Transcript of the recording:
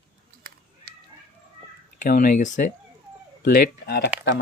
কেমন হয়ে গেছে প্লেট। আর একটা।